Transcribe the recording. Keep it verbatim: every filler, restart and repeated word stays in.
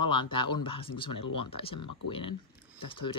Tavallaan tää on vähän niinku semmoinen luontaisen makuinen. Tästä.